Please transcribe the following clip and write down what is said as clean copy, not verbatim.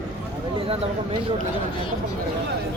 வெளியே தான் அந்த பக்கம் மெயின் ரோட்டில். எந்த பக்கம்?